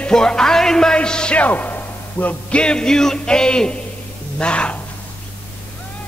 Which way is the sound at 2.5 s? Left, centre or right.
Centre.